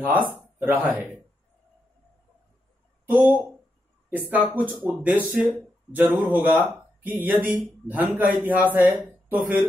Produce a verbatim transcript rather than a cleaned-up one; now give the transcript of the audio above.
इतिहास रहा है। तो इसका कुछ उद्देश्य जरूर होगा कि यदि धन का इतिहास है तो फिर।